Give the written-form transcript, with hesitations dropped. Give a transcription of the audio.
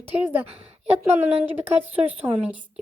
Yatarız da yatmadan önce birkaç soru sormak istiyorum.